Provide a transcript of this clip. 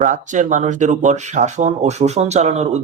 প্রাচ্যের মানুষদের উপর শাসন ও শোষণ চালানোর।